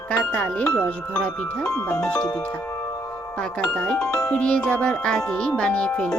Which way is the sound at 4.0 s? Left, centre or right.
Left.